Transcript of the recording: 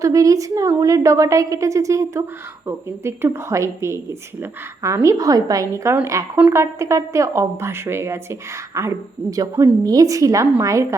বেরিয়েছে না, আঙুলের ডগাটায় কেটেছে যেহেতু, ও কিন্তু একটু ভয় পেয়ে গেছিলো। আমি ভয় পাইনি, কারণ এখন কাটতে কাটতে অভ্যাস হয়ে গেছে। আর যখন মেয়ে ছিলাম মায়ের।